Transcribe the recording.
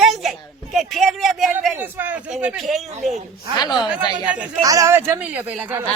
થઈ જાય કે ફેરવે બેરવે એને ફેર્યું બેર્યું. હાલો હવે જઈએ આપણે. હાલો હવે જમી લ્યો પેલા, ચાલો.